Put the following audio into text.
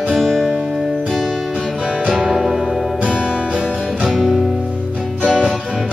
(no speech)